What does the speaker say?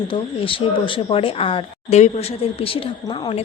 তো এসে বসে পড়ে। আর দেবীপ্রসাদের পিসি ঠাকুমা অনেক।